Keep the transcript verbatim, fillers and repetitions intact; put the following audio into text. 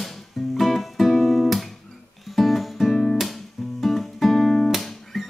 (no speech)